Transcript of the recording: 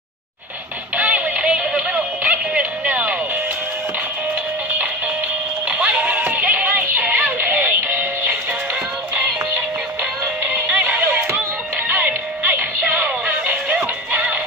I was made with a little extra snow. Watch me shake my snow thing. I'm so cool, I'm ice cold.